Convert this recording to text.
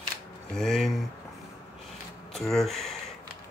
Heen, terug.